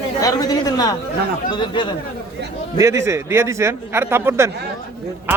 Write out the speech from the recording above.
এর ভিতরে নিতেন না, না, দিয়ে দেন। দিয়ে দিছে, দিয়ে দিছেন। আর থাপ্পড় দেন।